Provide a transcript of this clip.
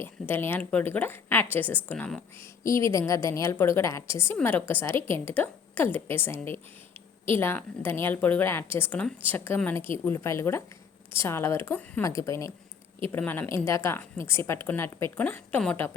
ధనియాల పొడి కూడా యాడ్ చేసేసుకున్నాము. ఈ విధంగా ధనియాల పొడి కూడా యాడ్ చేసి మరొకసారి గెంటితో కలిదిప్పేసేయండి. ఇలా ధనియాల పొడి కూడా యాడ్ చేసుకున్నాం. చక్కగా మనకి ఉల్లిపాయలు కూడా చాలా వరకు మగ్గిపోయినాయి. ఇప్పుడు మనం ఇందాక మిక్సీ పట్టుకున్నట్టు పెట్టుకున్న టొమాటో.